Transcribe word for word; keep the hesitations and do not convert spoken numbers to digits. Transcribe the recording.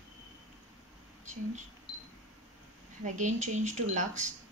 Change. I have again changed to Lux.